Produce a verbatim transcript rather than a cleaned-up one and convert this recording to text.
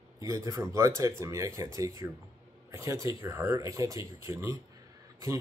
You got a different blood type than me. I can't take your, I can't take your heart. I can't take your kidney. Can you